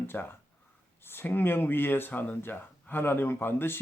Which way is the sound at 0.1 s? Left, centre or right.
Left.